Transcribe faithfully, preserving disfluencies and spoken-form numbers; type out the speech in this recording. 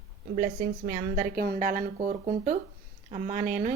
Blessings మీ అందరికీ ఉండాలని కోరుకుంటూ అమ్మా నేను.